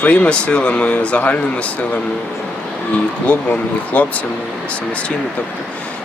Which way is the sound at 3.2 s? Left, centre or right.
Left.